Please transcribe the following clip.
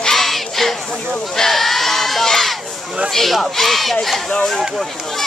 2 24 packs, $5. We got 4 cases already working on.